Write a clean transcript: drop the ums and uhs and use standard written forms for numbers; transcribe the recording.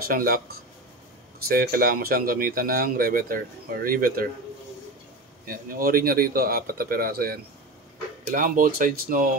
Siyang lock kasi kailangan mo siyang gamitan ng riveter or riveter. Yan, yung o-ring niya rito, apat na piraso yan. Kailangan both sides no.